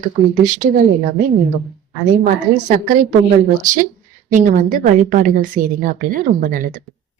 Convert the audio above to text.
இருக்கக்கூடிய திருஷ்டிகள் எல்லாமே நீங்கும். அதே மாதிரி சர்க்கரை பொங்கல் வச்சு நீங்க வந்து வழிபாடுகள் செய்றீங்க அப்படின்னா ரொம்ப நல்லது.